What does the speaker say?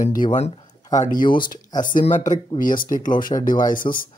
21 had used asymmetric VSD closure devices.